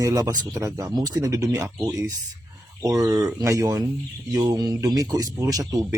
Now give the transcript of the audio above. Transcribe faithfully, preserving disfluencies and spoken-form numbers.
Nilabas ko talaga. Mostly nagdudumi ako is, or ngayon, yung dumi ko is puro siya tubig.